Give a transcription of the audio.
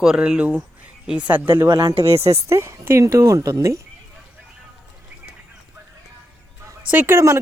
కొర్రలు, ఈ సద్దలు అలాంటివి వేసేస్తే తింటూ ఉంటుంది. సో ఇక్కడ మనకు